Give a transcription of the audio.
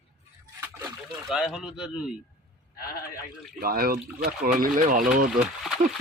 গায়ে হলুদের রুই। গায়ে হলুদটা করে নিলে ভালো হতো।